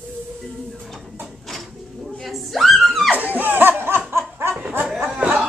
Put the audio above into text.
Yes. Yeah.